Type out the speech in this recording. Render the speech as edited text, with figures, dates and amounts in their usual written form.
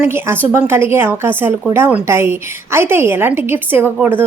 అశుభం కలిగే అవకాశాలు కూడా ఉంటాయి. అయితే ఎలాంటి గిఫ్ట్స్ ఇవ్వకూడదు?